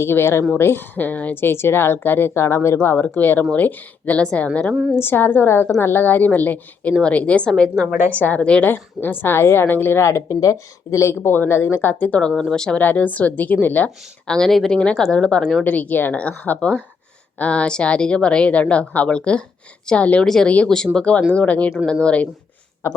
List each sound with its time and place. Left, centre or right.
0.0 s a woman's voice: left
1.4 s a woman's voice: left; by 4.6 s centre
4.7 s a woman's voice: centre
4.9 s a woman's voice: left; by 7.9 s centre
7.9 s a woman's voice: right
8.2 s speech: centre
8.7 s a woman's voice: left; by 12.8 s centre
12.8 s speech: left
14.3 s speech: centre
20.2 s speech: centre
22.8 s speech: left